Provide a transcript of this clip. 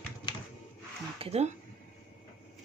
كده.